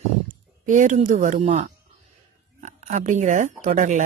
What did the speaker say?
பேருந்து வருமா அப்படிங்கிற தொடரில்.